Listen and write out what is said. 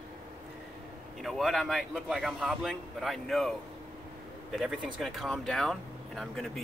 You know what? I might look like I'm hobbling, but I know that everything's going to calm down and I'm going to be